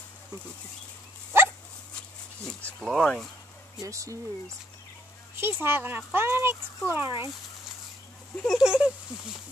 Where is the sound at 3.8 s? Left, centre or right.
Right.